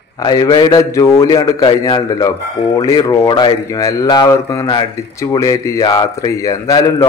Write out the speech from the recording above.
ഹൈവേയുടെ ജോലി കണ്ട് കഴിഞ്ഞാലുണ്ടല്ലോ പൊളി റോഡായിരിക്കും. എല്ലാവർക്കും അങ്ങനെ അടിച്ചു പൊളിയായിട്ട് യാത്ര ചെയ്യുക. എന്തായാലും.